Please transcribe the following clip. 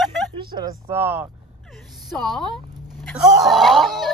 You should have saw. Saw? Saw?